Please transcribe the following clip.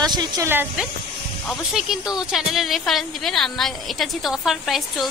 সরাসরি চলে আসবেন, অবশ্যই কিন্তু চ্যানেলের রেফারেন্স দিবেন। আর না, এটা যেহেতু অফার প্রাইস।